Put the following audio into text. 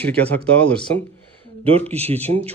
Kişilik yatak daha alırsın. 4 kişi için.